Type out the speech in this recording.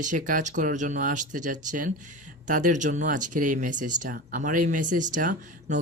দেশে কাজ করার জন্য আসতে যাচ্ছেন, তাদের জন্য আজকের এই মেসেজটা। আমার এই মেসেজটা।